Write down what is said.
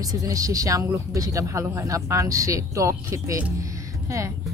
সিজনের শেষে আমগুলো খুব বেশিটা ভালো হয় না, পানসে টক খেতে। হ্যাঁ।